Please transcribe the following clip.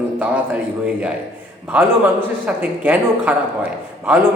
তাড়াতাড়ি হয়ে যায়? ভালো মানুষের সাথে কেন খারাপ হয়? ভালো।